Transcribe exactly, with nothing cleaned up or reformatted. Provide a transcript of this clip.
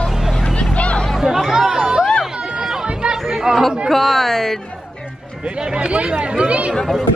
Oh God.